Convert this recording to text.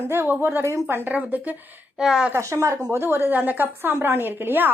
வந்து ஒவ்வொரு தடவையும் பண்ணுறதுக்கு கஷ்டமாக இருக்கும்போது ஒரு அந்த கப் சாம்பிராணி இருக்கு இல்லையா,